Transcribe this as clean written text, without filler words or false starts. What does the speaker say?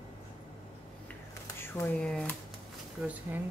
شوية جوز هند.